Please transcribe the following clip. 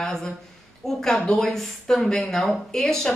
O K2 também não. Este